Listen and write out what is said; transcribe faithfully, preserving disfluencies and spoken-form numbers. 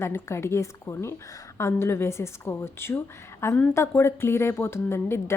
దాన్ని కడిగేసుకొని అందులో వేసేసుకోవచ్చు. అంతా కూడా క్లియర్ అయిపోతుందండి.